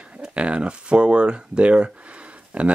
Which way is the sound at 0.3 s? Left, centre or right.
Right.